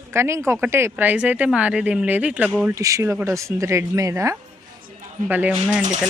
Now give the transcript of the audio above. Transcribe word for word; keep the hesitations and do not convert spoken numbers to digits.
కానీ ఇంకొకటే ప్రైస్ అయితే మారేది ఏం లేదు. ఇట్లా గోల్డ్ టిష్యూలో కూడా వస్తుంది రెడ్ మీద. భలే ఉన్నాయండి.